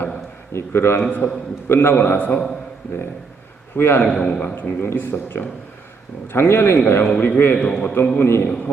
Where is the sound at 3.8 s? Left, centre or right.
Left.